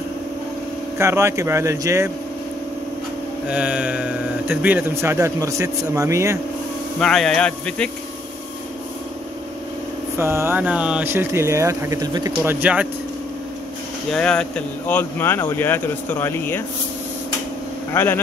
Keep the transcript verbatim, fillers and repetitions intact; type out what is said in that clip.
كان راكب على الجيب آه تتبيلة مساعدات مرسيدس أمامية مع يايات فيتك، فأنا شلت اليايات حقت الفيتك ورجعت يايات ال Old Man أو اليايات الأسترالية على.